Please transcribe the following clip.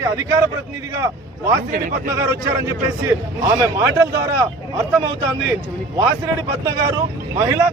అధికార ప్రతినిధిగా వాసిరెడ్డి పద్మ గారు వచ్చారని చెప్పేసి ఆమె మాటల ద్వారా అర్థమవుతోంది. వాసిరెడ్డి పద్మ గారు మహిళా